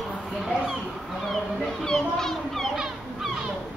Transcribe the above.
Beh, sì,